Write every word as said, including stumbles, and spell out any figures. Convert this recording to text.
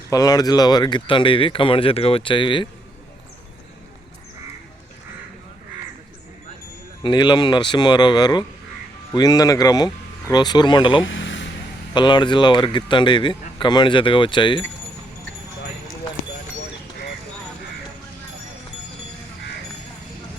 పల్నాడు జిల్లా వారి గిత్తండి ఇవి. కమాండ్ చేతిగా వచ్చాయి ఇవి. నీలం నరసింహారావు గారు, ఉయిందన గ్రామం, క్రోసూరు మండలం, పల్నాడు జిల్లా వారి గిత్తండి ఇది. కమాండ్ చేతగా వచ్చాయి.